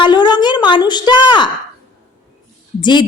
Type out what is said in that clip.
কালো রঙের মানুষটা যে।